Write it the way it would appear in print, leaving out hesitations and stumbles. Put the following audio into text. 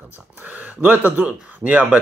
Конца. Но это не об этом.